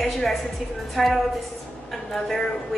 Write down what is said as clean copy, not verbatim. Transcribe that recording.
As you guys can see from the title, this is another